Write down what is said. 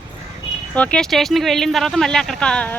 Okay, స్టేషన్కి వెళ్ళిన తర్వాత మళ్ళీ అక్కడ.